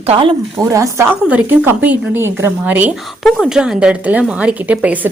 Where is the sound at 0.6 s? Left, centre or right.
Right.